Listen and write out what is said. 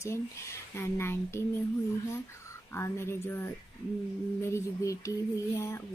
1990 में हुई है। और मेरी जो बेटी हुई है।